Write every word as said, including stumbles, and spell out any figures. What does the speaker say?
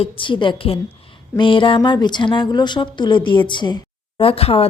দেখছি দেখেন, মেয়েরা আমার বিছানাগুলো সব তুলে দিয়েছে। ওরা খাওয়া।